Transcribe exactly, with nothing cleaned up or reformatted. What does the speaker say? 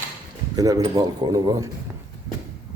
Belə bir balkonu var.